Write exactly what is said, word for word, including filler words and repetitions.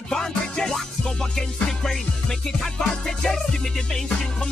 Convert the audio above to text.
Advantages. Go against the grain, make it advantages. Give me the mainstream. Come.